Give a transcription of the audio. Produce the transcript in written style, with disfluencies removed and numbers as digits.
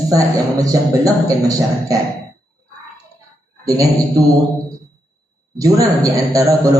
Sifat yang memecah belahkan masyarakat. Dengan itu, jurang di antara golongan